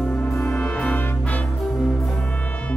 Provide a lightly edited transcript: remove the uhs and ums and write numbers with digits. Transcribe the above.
(no speech)